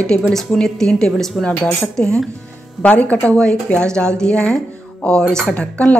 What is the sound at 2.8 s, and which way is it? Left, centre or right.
Speech, left.